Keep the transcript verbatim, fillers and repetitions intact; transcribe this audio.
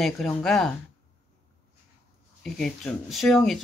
그런가 이게 좀 수형이.